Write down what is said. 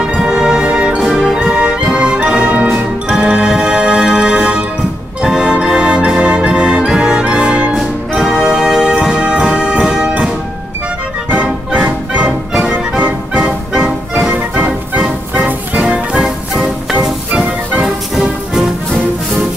(no speech)